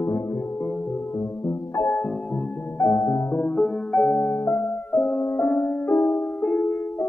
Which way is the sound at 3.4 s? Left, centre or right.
Centre.